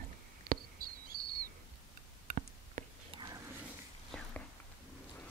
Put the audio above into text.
Okay.